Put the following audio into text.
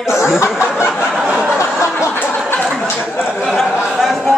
That's more.